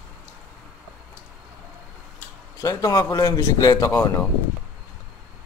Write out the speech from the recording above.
So ito nga pala yung bisikleta ko, no?